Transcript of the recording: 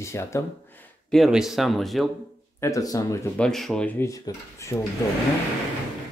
Десятом. Первый санузел. Этот санузел большой, видите, как все удобно.